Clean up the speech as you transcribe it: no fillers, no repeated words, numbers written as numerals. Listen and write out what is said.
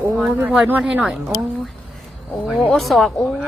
โอ้พี่พลอยนวดให้หน่อย โอ้ โอ้โอ้ศอกโอ้